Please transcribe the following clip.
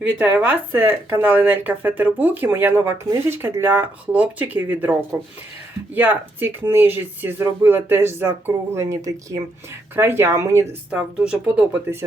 Вітаю вас! Це канал Інелька Фетербук і моя нова книжечка для хлопчиків від року. Я в цій книжечці зробила теж закруглені такі края. Мені став дуже подобатися.